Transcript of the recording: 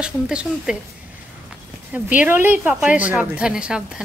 শুনতে শুনতে বেরোলেই পাপায়ের সাবধানে সাবধানে।